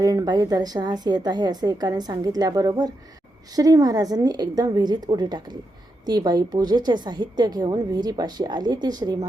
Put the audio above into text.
बाई दर्शनास येत आहे असे एकाने सांगितल्याबरोबर श्री महाराजांनी एकदम विहिरीत उडी टाकली. ती बाई पूजेचे साहित्य घेऊन विहिरीपाशी आली. ती श्री.